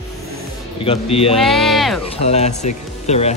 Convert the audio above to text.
We got the classic